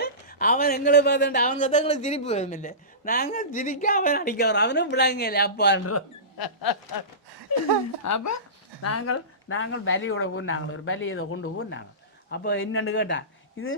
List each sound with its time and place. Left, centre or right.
0.0 s speech: left
6.3 s a sound: left
8.0 s speech: left